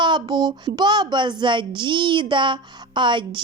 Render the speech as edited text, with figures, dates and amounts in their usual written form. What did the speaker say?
Бабу, баба за діда, а